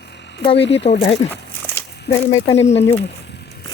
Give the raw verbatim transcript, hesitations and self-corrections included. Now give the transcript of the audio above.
Gawi dito dahil dahil may tanim na niyog.